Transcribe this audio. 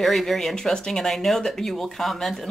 Very, very interesting, and I know that you will comment and